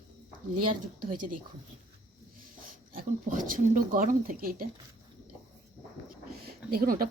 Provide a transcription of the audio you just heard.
Layer যুক্ত হয়েছে দেখুন। এখন প্রচণ্ড গরম থেকে এটা দেখুন, ওটা।